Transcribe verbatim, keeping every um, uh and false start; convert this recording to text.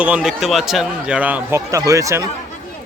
দেখতে পাচ্ছেন যারা ভক্তা হয়েছেন।